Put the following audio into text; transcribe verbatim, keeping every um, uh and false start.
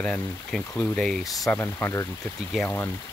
And conclude a seven hundred fifty gallon.